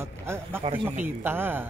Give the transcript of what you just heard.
Ah, bakit makita?